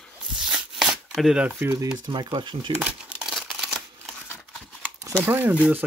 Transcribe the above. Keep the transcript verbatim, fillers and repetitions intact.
I did add a few of these to my collection too. So I'm probably gonna do this.